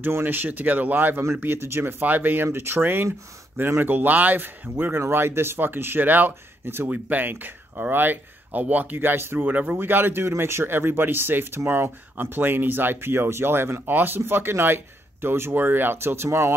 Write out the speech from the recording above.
Doing this shit together live. I'm going to be at the gym at 5 a.m. to train. Then I'm going to go live, and we're going to ride this fucking shit out until we bank. All right? I'll walk you guys through whatever we got to do to make sure everybody's safe tomorrow on playing these IPOs. Y'all have an awesome fucking night. Doge Warrior out. Till tomorrow.